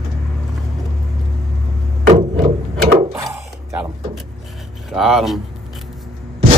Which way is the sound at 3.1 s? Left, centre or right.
Centre.